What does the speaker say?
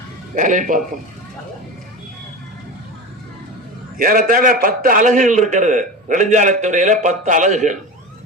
வேலையை பார்ப்போம். ஏறத்தாழ 10 அலகுகள் இருக்கிறது நெடுஞ்சாலைத்துறையில. 10 அலகுகள்.